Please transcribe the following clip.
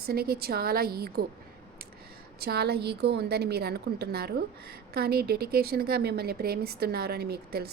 పర్సన్కి చాలా ఈగో ఉందని మీరు అనుకుంటున్నారు, కానీ డెడికేషన్గా మిమ్మల్ని ప్రేమిస్తున్నారు అని మీకు తెలుసు.